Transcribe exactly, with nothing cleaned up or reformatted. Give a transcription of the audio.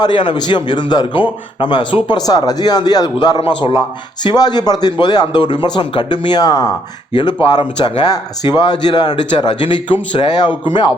மாதிரியான விஷயம் இருந்தா இருக்கும். நம்ம சூப்பர் ஸ்டார் ரஜினிகாந்தி அதுக்கு உதாரணமாக சொல்லலாம். சிவாஜி படத்தின் போதே அந்த ஒரு விமர்சனம் கடுமையாக எழுப்ப ஆரம்பித்தாங்க. சிவாஜியில் நடித்த ரஜினிக்கும் ஸ்ரேயாவுக்குமே.